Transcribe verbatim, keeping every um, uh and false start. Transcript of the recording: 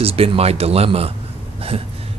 Has been my dilemma.